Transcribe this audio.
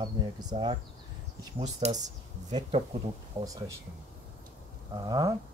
Haben wir gesagt, ich muss das Vektorprodukt ausrechnen. A.